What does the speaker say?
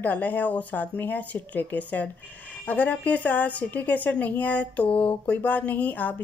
डाला है और साथ में है सिट्रिक एसिड। अगर आपके साथ सिट्रिक एसिड नहीं है तो कोई बात नहीं, आप।